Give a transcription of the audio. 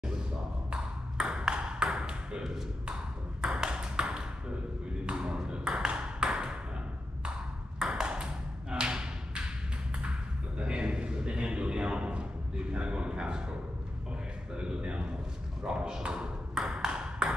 Lift off. Good. Good. We need to do more of this. Yeah. Let the hand go down. You kind of go in a half stroke. Okay. Let it go down more. Drop the shoulder.